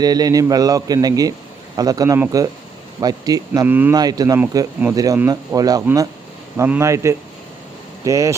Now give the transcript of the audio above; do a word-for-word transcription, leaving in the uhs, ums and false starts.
മുതിരയിൽ ഇനിയും വെള്ളമൊക്കെ ഉണ്ടെങ്കിൽ അതൊക്കെ നമുക്ക് വറ്റി നന്നായിട്ട് നമുക്ക് മുതിര ഒന്ന് ഉലർന്ന് നന്നായിട്ട് ടേസ്റ്റ്.